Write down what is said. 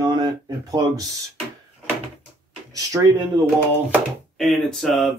On it. It plugs straight into the wall, and it's a